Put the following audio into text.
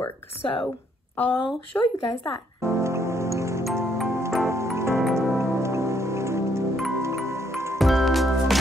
So I'll show you guys that.